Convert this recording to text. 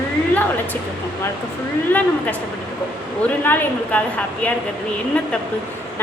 ஃபுல்லாக உழைச்சிட்டு இருக்கோம், வாழ்க்கை ஃபுல்லாக நம்ம கஷ்டப்பட்டுருக்கோம். ஒரு நாள் எங்களுக்காக ஹாப்பியாக இருக்கிறதுல என்ன தப்பு?